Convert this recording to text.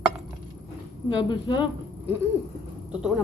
Grabe siya. Totoo.